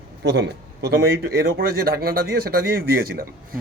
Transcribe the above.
প্রথমে এর ওপরে যে ঢাকনাটা দিয়ে সেটা দিয়েই দিয়েছিলাম।